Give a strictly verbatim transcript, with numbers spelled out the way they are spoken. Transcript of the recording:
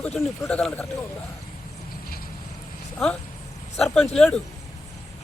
కొంచెం నీ ప్రోటోకాల్ అంటే కరెక్ట్గా ఉందా? ఆ? సర్పంచ్ లేడు.